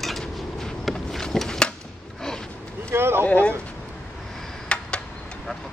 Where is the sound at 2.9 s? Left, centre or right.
Right.